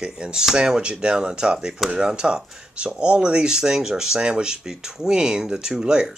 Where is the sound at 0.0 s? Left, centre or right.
Centre.